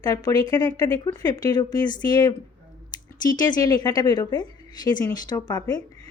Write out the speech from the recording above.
তারপর এখানে একটা দেখুন 50 রুপিস দিয়ে চিটে যে লেখাটা বেরোবে সেই জিনিসটাও পাবে।